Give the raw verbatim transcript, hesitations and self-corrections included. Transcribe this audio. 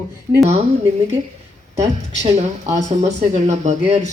ನಾವು ನಿಮಗೆ ತತ್ಕ್ಷಣ ಆ ಸಮಸ್ಯೆಗಳನ್ನ ಬಗೆಹರಿಸ.